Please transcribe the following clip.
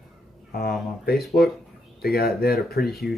On Facebook. They had a pretty huge